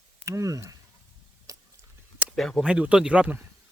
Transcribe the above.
เดี๋ยวผมให้ดูต้นอีกรอบหนึง